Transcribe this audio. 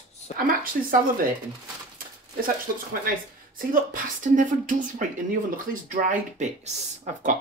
So I'm actually salivating. This actually looks quite nice. See, look, pasta never does right in the oven. Look at these dried bits I've got.